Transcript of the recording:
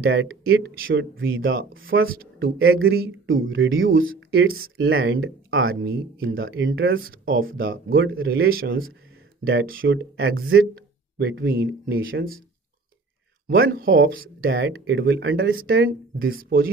That it should be the first to agree to reduce its land army in the interest of the good relations that should exist between nations. One hopes that it will understand this position.